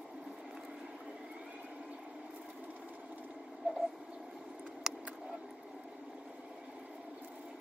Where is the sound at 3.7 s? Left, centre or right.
Right.